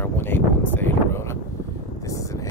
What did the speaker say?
181 Seat Arona. This is an